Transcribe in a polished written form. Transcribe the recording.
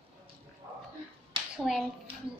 20.